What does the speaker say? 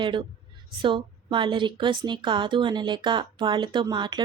So వాళ్ళ రిక్వెస్ట్ని కాదు అనలేక వాళ్ళతో.